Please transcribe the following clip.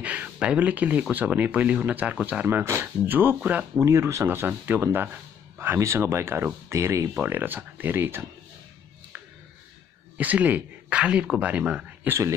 बाइबलले के लेखेको छ भने पहिले यूहन्ना 4:4 जो कुरा उनीहरूसँग छन् त्योभन्दा हामीसँग भएकाहरू धेरै बढेर छ, धेरै छन्। यसैले कालेबको बारेमा यसो।